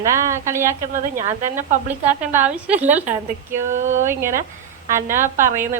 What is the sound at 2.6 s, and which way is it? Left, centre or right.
Speech, centre.